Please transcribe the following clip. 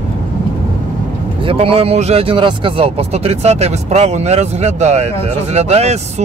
Я, по-моему, уже один раз сказал, по 130 ви справу не розглядаєте. Розглядає суд.